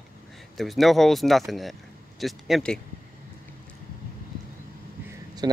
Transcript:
There was no holes, nothing in it. Just empty. So